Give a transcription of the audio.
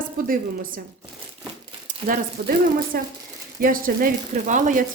Подивимося. Зараз подивимося. Я ще не відкривала. Я